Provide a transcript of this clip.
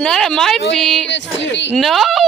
Not at my feet. No.